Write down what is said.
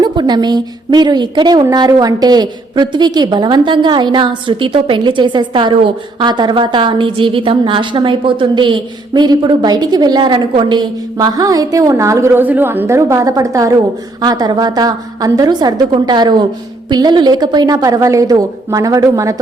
పున్నమి, మీరు ఇక్కడే ఉన్నారు అంటే పృథ్వీకి బలవంతంగా అయినా శృతితో పెళ్లి చేసేస్తారు. ఆ తర్వాత నీ జీవితం నాశనమైపోతుంది. మీరిప్పుడు బయటికి వెళ్ళారనుకోండి, మహా అయితే ఓ 4 రోజులు అందరూ బాధపడతారు. ఆ తర్వాత అందరూ సర్దుకుంటారు. పిల్లలు లేకపోయినా పర్వాలేదు, మనవడు మనతో.